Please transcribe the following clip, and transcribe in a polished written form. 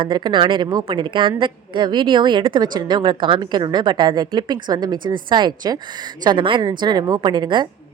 வந்திருக்கு. நானே ரிமூவ் பண்ணியிருக்கேன். அந்த வீடியோவும் எடுத்து வச்சுருந்தேன் உங்களுக்கு காமிக்கணும்னு. பட் அது கிளிப்பிங்ஸ் வந்து மிஸ் ஆயிடுச்சு. ஸோ அந்த மாதிரி இருந்துச்சுன்னா ரிமூவ் பண்ணிடுங்க.